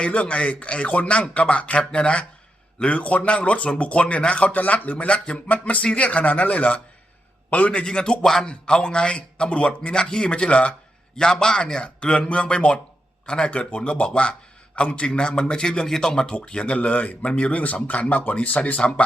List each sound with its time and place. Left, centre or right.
0.0 s a man's voice: left; by 8.4 s centre
8.4 s a man's voice: left
18.8 s speech: left